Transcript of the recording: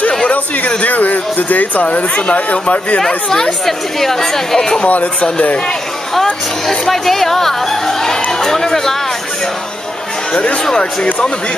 What else are you gonna do in the daytime? And it's a night. It might be a nice day. I have a lot of stuff to do on Sunday. Oh, come on! It's Sunday. Oh, it's my day off. I want to relax. That is relaxing. It's on the beach.